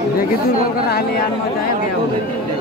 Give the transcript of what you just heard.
দেখি দুর্বল করে আলে আর মজা।